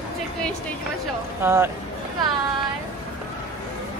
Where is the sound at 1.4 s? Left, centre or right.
Centre.